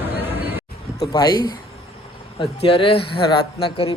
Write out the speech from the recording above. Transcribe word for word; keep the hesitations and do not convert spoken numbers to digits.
તો ભાઈ, અત્યારે રાતના કરીબ.